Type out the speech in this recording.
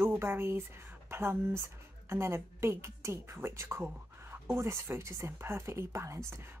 Strawberries, plums, and then a big, deep, rich core. All this fruit is then perfectly balanced.